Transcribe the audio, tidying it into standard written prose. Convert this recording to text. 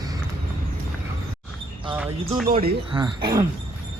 ಇದು ನೋಡಿ.